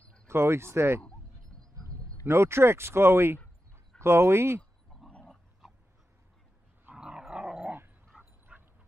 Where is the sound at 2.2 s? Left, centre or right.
Right.